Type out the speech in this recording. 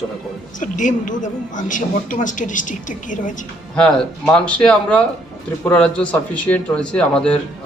করব। স্যার, ডিম, দুধ এবং মাংসে বর্তমান স্ট্যাটিস্টিকটা কী রয়েছে? হ্যাঁ, মাংসে আমরা ত্রিপুরা রাজ্য সাফিসিয়েন্ট রয়েছে আমাদের।